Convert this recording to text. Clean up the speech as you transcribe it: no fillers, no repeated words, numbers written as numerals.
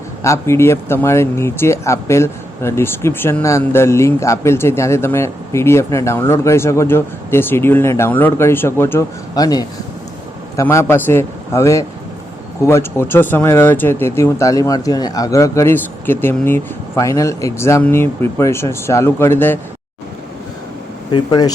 આ પીડીએફ તમારે નીચે આપેલ ડિસ્ક્રિપ્શનના અંદર લિંક આપેલ છે, ત્યાંથી તમે પીડીએફને ડાઉનલોડ કરી શકો છો, તે શેડ્યુલને ડાઉનલોડ કરી શકો છો. અને તમારા પાસે હવે ખૂબ જ ઓછો સમય રહ્યો છે, તેથી હું તાલીમાર્થીઓને આગ્રહ કરીશ કે તેમની ફાઇનલ એક્ઝામની પ્રિપરેશન્સ ચાલુ કરી દે. પ્રિપરેશન.